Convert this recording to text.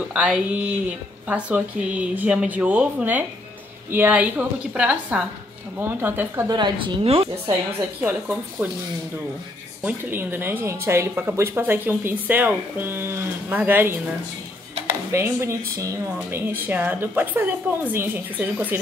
Aí passou aqui gema de ovo, né? E aí colocou aqui pra assar, tá bom? Então até ficar douradinho. Já saímos aqui, olha como ficou lindo. Muito lindo, né, gente? Aí ele acabou de passar aqui um pincel com margarina. Bem bonitinho, ó, bem recheado. Pode fazer pãozinho, gente, se vocês não conseguirem.